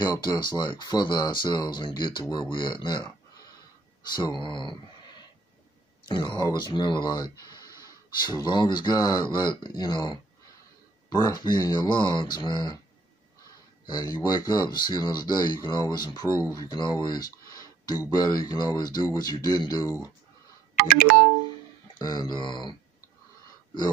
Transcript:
Helped us like further ourselves and get to where we at now. So, you know, I always remember, like, so long as God let, you know, breath be in your lungs, man, and you wake up to see another day, you can always improve, you can always do better, you can always do what you didn't do, you know, and there